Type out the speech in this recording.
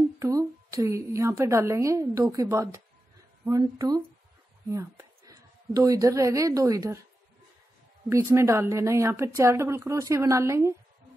2 3 यहाँ पे डालेंगे, 2 के बाद 1 2, यहाँ पे 2 इधर रह गए, 2 इधर, बीच में डाल लेना। यहाँ पे 4 डबल क्रोशिया बना लेंगे।